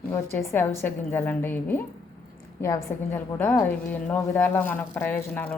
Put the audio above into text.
ఇవి వచ్చేసి అవిసె గింజలండి ఇవి. ఈ అవిసె గింజలు కూడా ఇవి ఎన్నో విధాల మనకు ప్రయోజనాలు.